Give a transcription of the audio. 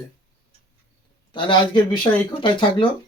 তাহলে আজকের বিষয় এই কটাই থাকলো।